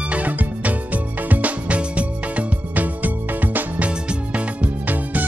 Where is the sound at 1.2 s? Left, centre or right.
Right.